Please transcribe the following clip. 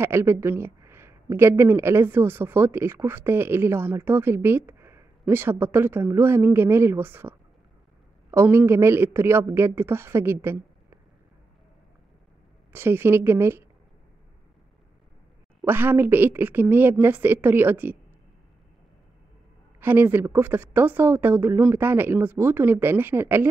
قلب الدنيا. بجد من ألذ وصفات الكفتة اللي لو عملتوها في البيت مش هتبطلوا تعملوها من جمال الوصفة أو من جمال الطريقة، بجد تحفة جدا. شايفين الجمال؟ وهعمل بقية الكمية بنفس الطريقة دي. هننزل بالكفتة في الطاسة وتاخدوا اللون بتاعنا المظبوط، ونبدأ ان إحنا نقلب.